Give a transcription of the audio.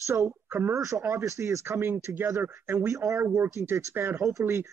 So commercial obviously is coming together, and we are working to expand. Hopefully